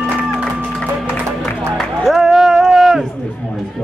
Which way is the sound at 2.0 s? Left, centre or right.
Centre.